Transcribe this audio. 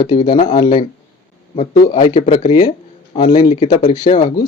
ವಿಧಾನ ಆನ್ಲೈನ್ ಮತ್ತು ಆಯ್ಕೆ ಪ್ರಕ್ರಿಯೆ ಆನ್ಲೈನ್ ಲಿಖಿತ ಪರೀಕ್ಷೆ ಹಾಗೂ.